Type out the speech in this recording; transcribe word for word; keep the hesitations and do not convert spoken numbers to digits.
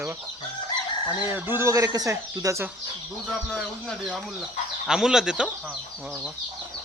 वा. आणि दूध वगैरे कसं आहे दुधाचं? दूध आपलं उजनाडी अमूलला. अमूलला देतो. हा. वा वा.